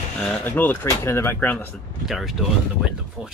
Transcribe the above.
Ignore the creaking in the background, that's the garage door and the wind, unfortunately.